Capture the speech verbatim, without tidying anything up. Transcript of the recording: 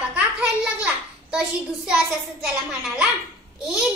का खायला लागला? तशी दुसरा ससा त्याला म्हणाला, ए.